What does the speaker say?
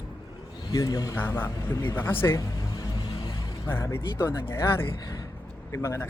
Yun yung tama. Yung iba kasi, marami dito nangyayari. May mga